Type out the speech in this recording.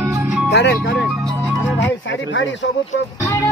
କାଢ଼େନ୍, କାଢ଼େନ୍। ଆରେ ଭାଇ, ଶାଢ଼ୀ ଫାଢ଼ୀ ସବୁ।